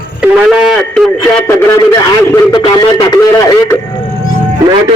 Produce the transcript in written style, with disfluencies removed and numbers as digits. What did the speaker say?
तुम्हाला तुमच्या पदरामध्ये आजपर्यंत कामात टाकणारा एक महत्व.